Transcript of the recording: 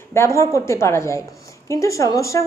ব্যবহার করতে পারা যায়। কিন্তু সমস্যা।